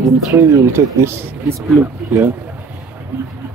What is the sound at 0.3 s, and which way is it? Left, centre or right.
Speech, right.